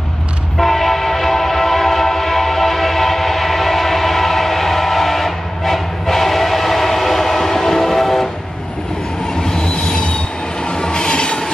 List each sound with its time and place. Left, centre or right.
0.6 s train: centre
9.4 s train: left